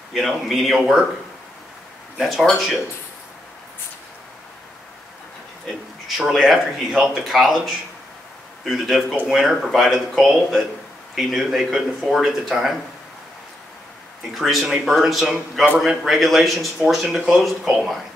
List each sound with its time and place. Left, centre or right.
0.1 s speech: centre
2.1 s speech: centre
6.0 s speech: centre
14.3 s speech: centre
15.3 s a man's voice: centre